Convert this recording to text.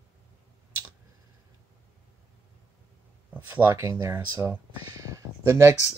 Flocking there. So the next